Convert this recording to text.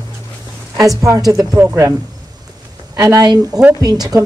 As part of the programme. And I'm hoping to come